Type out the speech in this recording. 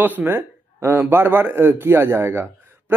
में बार बार किया जाएगा।